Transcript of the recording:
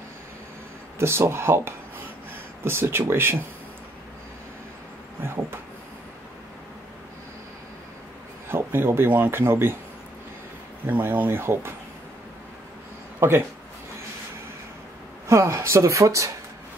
This will help the situation. I hope. Help me, Obi-Wan Kenobi. You're my only hope. Okay. So the foot.